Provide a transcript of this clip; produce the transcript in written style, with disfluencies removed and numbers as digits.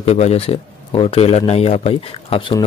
के वजह से वो ट्रेलर नहीं आ पाई। आप सुन।